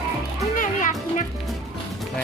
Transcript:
นี่แม่อยากกินนะ